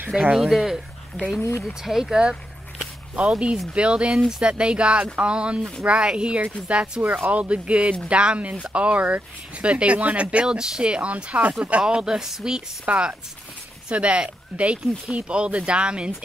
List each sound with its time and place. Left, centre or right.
0.1 s speech: centre
0.4 s speech: centre; by 7.0 s right
7.0 s speech: right
11.8 s speech: centre
12.8 s speech: right